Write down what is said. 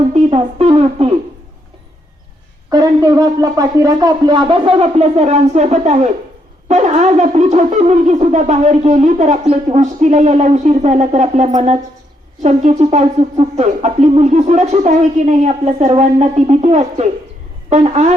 कोणती धास्ती नव्हती, कारण तेव्हा आपला पाठीराखा आपले आबासाहेब आपल्या सर्वांसोबत आहेत. पण आज आपली छोटी मुलगी सुद्धा बाहेर गेली तर आपल्या उष्टीला यायला उशीर झाला तर आपल्या मनात शंकेची पाल चुकचुकते. आपली मुलगी सुरक्षित आहे की नाही, आपल्या सर्वांना ती भीती वाटते. पण आज